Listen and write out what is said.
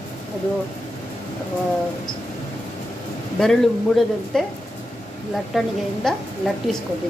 ಅದು ಬೆರಳು ಮೂಡದಂತೆ ಲಟ್ಟಣಿಗೆಯಿಂದ ಲಟ್ಟಿಸ್ಕೊಂಡಿದ್ದೀನಿ.